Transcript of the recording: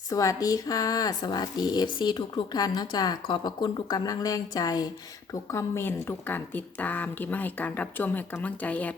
สวัสดีค่ะ สวัสดี FC ทุกทุกๆท่านเนาะจ้าขอบพระคุณทุกกำลังแรงใจ ทุกคอมเมนต์ ทุกการติดตามที่มาให้การรับชมให้กำลังใจแอด